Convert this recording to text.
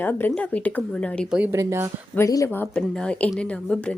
பிருந்தா வீட்டுக்கு முன்னாடி போய் பிருந்தா வெளியில வா பிருந்தா, என்ன நம்பு பிருந்தா.